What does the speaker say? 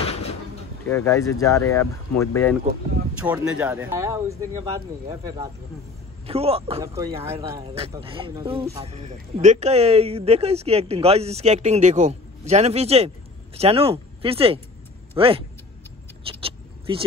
ठीक है गाइस जा रहे हैं अब मोहित भैया इनको छोड़ने जा रहे हैं। आया उस दिन के बाद नहीं गया फिर रात को, जब तो यहाँ रहता था ना विनोद साथ में रहता था। देखा इसकी एक्टिंग गाइस, इसकी एक्टिंग देखो। जानू पीछे, जानू फिर से, वे पीछे।